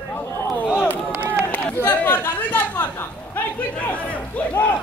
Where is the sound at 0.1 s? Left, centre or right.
Left.